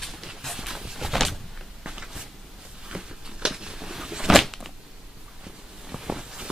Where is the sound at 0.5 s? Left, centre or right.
Centre.